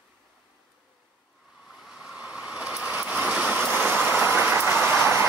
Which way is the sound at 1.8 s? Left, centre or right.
Centre.